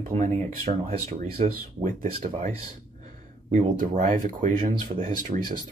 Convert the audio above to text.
Implementing external hysteresis with this device. We will derive equations for the hysteresis.